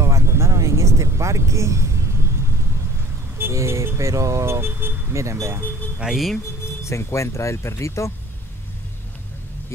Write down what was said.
Abandonaron en este parque. Pero miren, vean, ahí se encuentra el perrito.